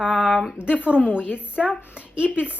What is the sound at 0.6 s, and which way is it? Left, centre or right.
Speech, right.